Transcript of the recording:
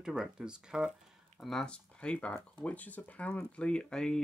Director's Cut, and that's Payback, which is apparently a